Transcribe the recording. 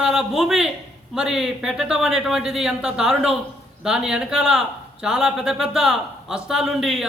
భూమి మరి పెట్టడం అనేటువంటిది ఎంత దారుణం. దాని వెనకాల చాలా పెద్ద పెద్ద హస్తాలుండి.